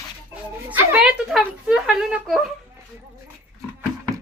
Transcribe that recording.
सुबे, तू थांब, तू हलू नको.